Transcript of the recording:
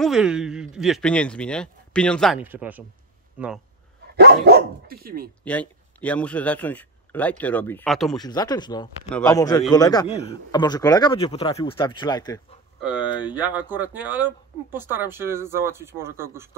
Mówię, wiesz, pieniędzmi, nie? Pieniądzami, przepraszam. No. Tychimi. Ja muszę zacząć lajty robić. A to musisz zacząć, no. No właśnie, a może kolega będzie potrafił ustawić lajty? Ja akurat nie, ale postaram się załatwić może kogoś, kto